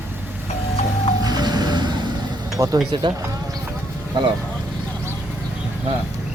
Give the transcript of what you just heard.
কত হয়েছে এটা? হ্যালো, হ্যাঁ।